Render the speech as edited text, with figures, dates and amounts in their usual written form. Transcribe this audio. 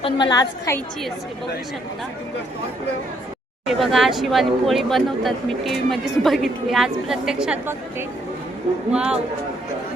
पण मला आज खायची आहे. हे बघू शकता, हे बघा, अशी वाली पोळी बनवतात. मी टीव्हीमध्येच बघितली, आज प्रत्यक्षात बघते. वाव.